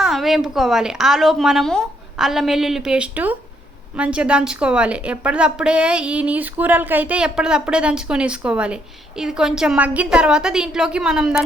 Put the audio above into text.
వేంపుకోవాలి. ఆలోపు మనము అల్లం వెల్లుల్లి పేస్టు మంచిగా దంచుకోవాలి. ఎప్పటిదప్పుడే ఈ నీసు కూరలకైతే ఎప్పటిదప్పుడే దంచుకొని వేసుకోవాలి. ఇది కొంచెం మగ్గిన తర్వాత దీంట్లోకి మనం.